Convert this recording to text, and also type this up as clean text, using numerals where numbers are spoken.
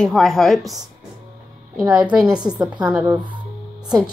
High hopes. You know, Venus is the planet of